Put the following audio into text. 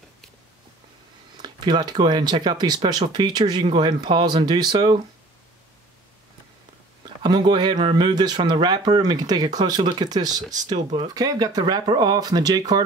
If you'd like to go ahead and check out these special features, you can go ahead and pause and do so. I'm going to go ahead and remove this from the wrapper and we can take a closer look at this steelbook. Okay, I've got the wrapper off and the J-card.